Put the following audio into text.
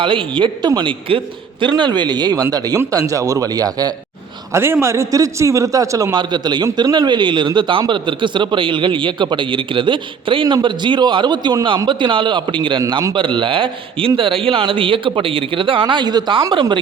காலை 8 மணிக்கு திருநெல்வேலியை வந்தடையும் தஞ்சாவூர் வழியாக. அதே மாதிரி திருச்சி விருத்தாச்சலம் மார்க்கத்திலையும் திருநெல்வேலியிலிருந்து தாம்பரத்திற்கு சிறப்பு ரயில்கள் இயக்கப்பட இருக்கிறது. ட்ரெயின் நம்பர் 06154 அப்படிங்கிற நம்பரில் இந்த ரயிலானது இயக்கப்பட இருக்கிறது. ஆனால் இது தாம்பரம்.